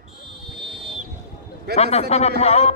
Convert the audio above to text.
بأن السبب يعود.